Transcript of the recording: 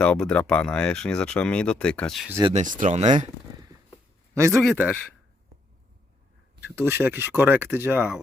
Obdrapana, ja jeszcze nie zacząłem jej dotykać. Z jednej strony. No i z drugiej też. Czy tu się jakieś korekty działy?